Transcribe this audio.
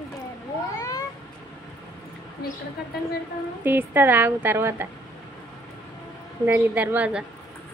ఎక్కడ కట్టలు పెడతాను? తీస్తుంది ఆగు తర్వాత దాని దర్వాజా.